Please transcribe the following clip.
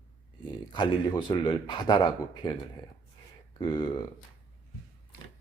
이 갈릴리 호수를 늘 바다라고 표현을 해요.